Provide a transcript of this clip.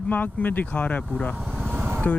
Mark में दिखा रहा है पूरा। तो।